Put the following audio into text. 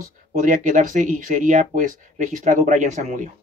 podría quedarse y sería pues registrado Brian Zamudio.